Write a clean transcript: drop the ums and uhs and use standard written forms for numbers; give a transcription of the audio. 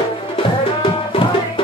(no speech)